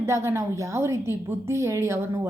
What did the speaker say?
ಇದ್ದಾಗ ನಾವು ಯಾವ ರೀತಿ ಬುದ್ಧಿ ಹೇಳಿ ಅವ್ರನ್ನ.